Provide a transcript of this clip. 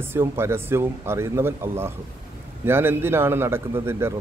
രഹസ്യവും പരസ്യവും അറിയുന്നവൻ അള്ളാഹു. ഞാൻ എന്തിനാണ് നടക്കുന്നതിന്റെ.